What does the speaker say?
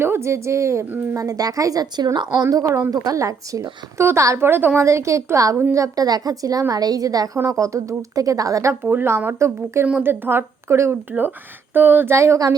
যে যে মানে দেখাই যাচ্ছিল না, অন্ধকার অন্ধকার লাগছিল। তো তারপরে তোমাদেরকে একটু আগুন ঝাপটা দেখাচ্ছিলাম। আর এই যে দেখো না কত দূর থেকে দাদাটা পড়লো, আমার তো বুকের মধ্যে ধট করে উঠলো। তো যাই হোক, আমি।